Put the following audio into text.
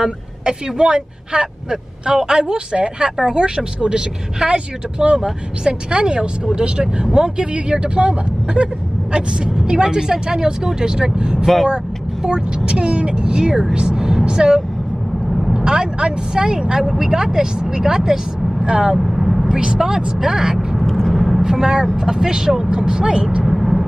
If you want, oh, I will say it, Hatboro Horsham School District has your diploma. Centennial School District won't give you your diploma. He went to Centennial School District for 14 years. So I'm saying we got this response back from our official complaint.